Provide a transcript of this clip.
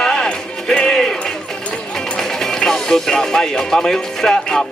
Три. Встал с утра, поел, помылся, а